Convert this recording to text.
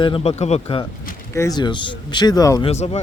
Baka baka geziyoruz. Bir şey de almıyoruz ama.